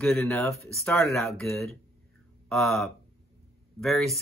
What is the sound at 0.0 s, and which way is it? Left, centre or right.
Speech, centre.